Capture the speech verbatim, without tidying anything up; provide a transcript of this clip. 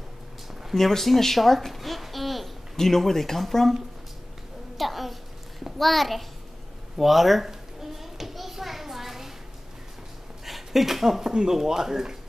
Never seen a shark? Mm-mm. Do you know where they come from? The um, water. Water? Mm-hmm. They swim in water. They come from the water.